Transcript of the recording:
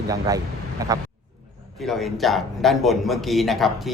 อย่างไรนะครับ ที่เราเห็นจากด้านบนเมื่อกี้นะครับที่